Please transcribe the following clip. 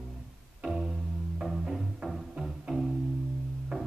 (no speech)